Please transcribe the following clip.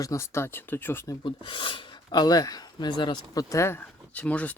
Можна стати, то чого ж не буде. Але ми зараз про те, чи може.